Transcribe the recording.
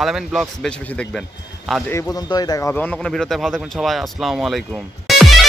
আলামিন ব্লগস বেশি বেশি দেখবেন। আজ এই পর্যন্তই, দেখা হবে অন্য কোনো ভিডিওতে। ভালো থাকবেন সবাই, আসসালামু আলাইকুম।